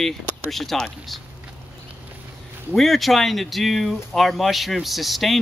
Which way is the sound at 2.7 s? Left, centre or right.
Centre.